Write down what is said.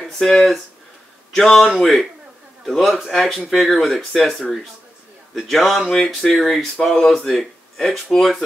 It says, John Wick, deluxe action figure with accessories. The John Wick series follows the exploits